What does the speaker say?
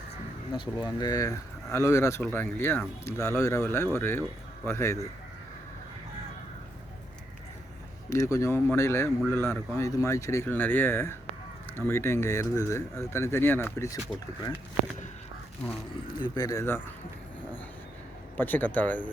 என்ன சொல்லுவாங்க, அலோவேரா சொல்கிறாங்க இல்லையா, இந்த அலோவேராவில் ஒரு வகை இது. இது கொஞ்சம் முனையில் முள்ளெல்லாம் இருக்கும். இது மாதிரி செடிகள் நிறைய நம்மக்கிட்ட இங்கே இருந்தது. அது தனித்தனியாக நான் பிரித்து போட்டிருக்கிறேன். இது பேர் இதுதான் பச்சை கத்தாழை. இது.